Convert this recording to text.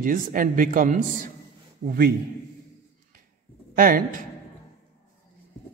And becomes V, and